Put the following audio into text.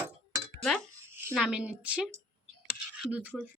এবার নামিয়ে নিচ্ছি দুধ।